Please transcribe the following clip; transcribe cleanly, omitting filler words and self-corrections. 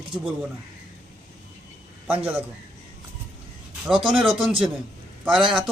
কিছু বলবো না। পাঞ্জা দেখো, রতনে রতন চেনে পায়রা এত।